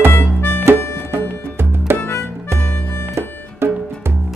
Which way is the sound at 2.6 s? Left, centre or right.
Left.